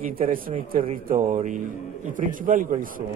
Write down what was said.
Che interessano i territori, i principali quali sono?